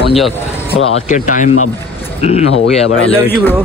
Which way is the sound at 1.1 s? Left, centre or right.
Left.